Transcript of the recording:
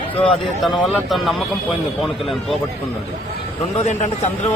So అది తన వల్ల తన నమ్మకం పోయింది, పవన్ కళ్యాణ్ పోగొట్టుకున్నాడు. రెండోది ఏంటంటే చంద్రబాబు.